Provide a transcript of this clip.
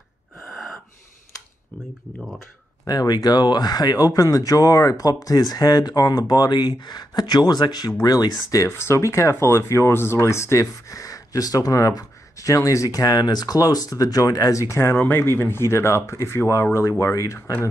Maybe not. There we go. I opened the jaw, I popped his head on the body. That jaw is actually really stiff, so be careful if yours is really stiff. Just open it up as gently as you can, as close to the joint as you can, or maybe even heat it up if you are really worried. I